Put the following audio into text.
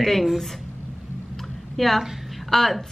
Things. Yeah.